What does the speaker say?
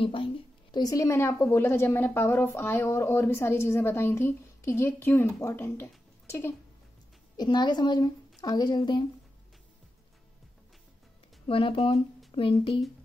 पाएंगे। तो इसलिए मैंने आपको बोला था जब मैंने पावर ऑफ आई और भी सारी चीज़ें बताई थी कि ये क्यों इंपॉर्टेंट है। ठीक है, इतना आगे समझ में, आगे चलते हैं। 1/20।